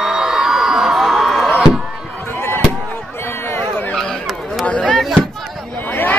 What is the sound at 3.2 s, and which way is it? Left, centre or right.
Run, left.